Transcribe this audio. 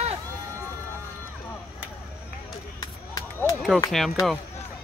Go, Cam, go.